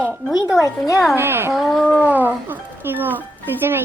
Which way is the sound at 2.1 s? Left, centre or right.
Right.